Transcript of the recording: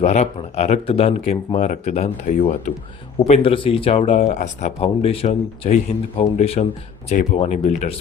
દ્વારા પણ આ રક્તદાન કેમ્પમાં રક્તદાન થયું હતું. ઉપેન્દ્રસિંહ ચાવડા, આસ્થા ફાઉન્ડેશન, જય હિન્દ ફાઉન્ડેશન, જય ભવાની બિલ્ડર્સ.